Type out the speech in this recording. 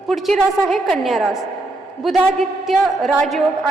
पुढची रास आहे कन्या रास. बुधादित्य राजयोग.